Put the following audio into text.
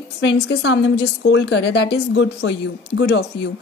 Friends के सामने मुझे स्कोल्ड कर रहा है, that is good for you, good of you.